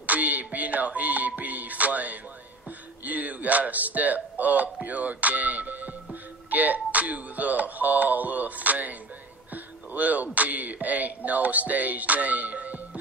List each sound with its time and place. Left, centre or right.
0.0 s music: right
3.1 s speech: right